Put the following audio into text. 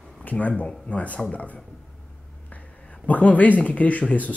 Que não é bom, não é saudável. Porque uma vez em que Cristo ressuscitou,